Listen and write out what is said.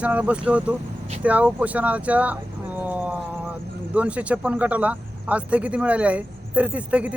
उपोषणाला बसलो होतो. त्या उपोषणाच्या 256 गटाला आज स्थगिती मिळाली आहे, तरी ती स्थगिती.